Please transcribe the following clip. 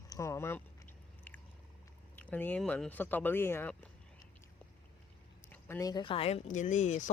หอมครับ อันนี้เหมือนสตรอเบอรี่นะครับ อันนี้คล้ายๆเยลลี่ส้ม